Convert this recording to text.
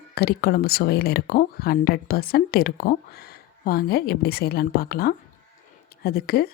கறிக்குழம்பு சுவையில் இருக்கும், 100% இருக்கும். வாங்க எப்படி செய்யலான்னு பார்க்கலாம். அதுக்கு